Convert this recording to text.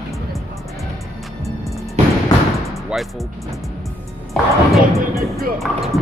Waifu.